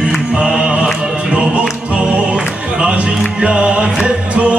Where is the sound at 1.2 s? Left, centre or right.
Right.